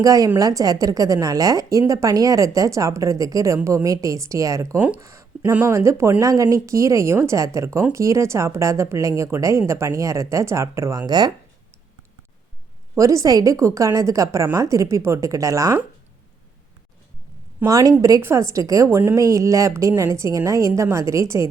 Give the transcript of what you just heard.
வெங்காயம்லாம் சேர்த்துருக்கிறதுனால இந்த பணியாரத்தை சாப்பிட்றதுக்கு ரொம்பவுமே டேஸ்டியாக இருக்கும். நம்ம பொன்னாங்கண்ணி கீரையும் சேர்த்துருக்கோம். கீரை சாப்பிடாத பிள்ளைங்க கூட இந்த பணியாரத்தை சாப்பிட்ருவாங்க. ஒரு சைடு குக் ஆனதுக்கு அப்புறமா திருப்பி போட்டுக்கிடலாம். மார்னிங் பிரேக்ஃபாஸ்ட்டுக்கு ஒன்றுமே இல்லை அப்படின்னு நினச்சிங்கன்னா இந்த மாதிரி செய்து.